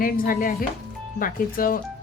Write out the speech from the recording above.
झाले आहे. बाकीचं.